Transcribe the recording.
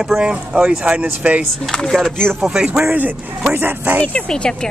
Him. Oh, he's hiding his face. He's got a beautiful face. Where is it? Where's that face? Get your face up there.